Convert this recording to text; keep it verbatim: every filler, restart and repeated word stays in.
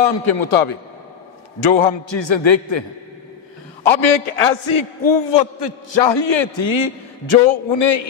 के मुताबिक जो हम चीजें देखते हैं, अब एक ऐसी कुव्वत चाहिए थी जो उन्हें।